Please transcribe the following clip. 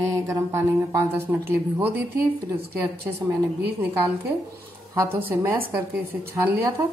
गर्म पानी में 5-10 मिनट के लिए भिगो दी थी। फिर उसके अच्छे से मैंने बीज निकाल के हाथों से मैश करके इसे छान लिया था।